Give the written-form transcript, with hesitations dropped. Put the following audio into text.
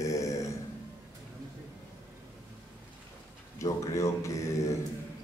Yo creo que